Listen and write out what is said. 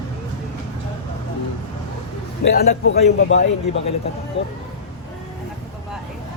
May anak po kayong babae, hindi ba kayo natatakot? Anak ko babae.